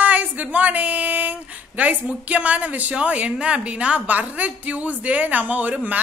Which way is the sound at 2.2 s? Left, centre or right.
Right.